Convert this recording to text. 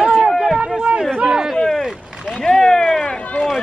Yeah, boy.